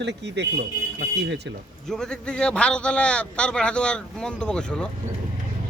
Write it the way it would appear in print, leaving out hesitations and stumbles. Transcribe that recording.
আসলে কি দেখলো বা কি হয়েছিল? জমি দিক থেকে ভারত এলা তার বেড়া দেওয়ার মন্তব্য করেছিল।